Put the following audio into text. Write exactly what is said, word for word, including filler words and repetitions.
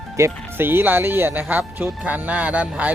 เก็บสีรายละเอียดนะครับ ชุดคันหน้าด้านท้าย